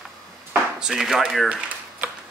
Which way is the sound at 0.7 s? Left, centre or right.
Centre.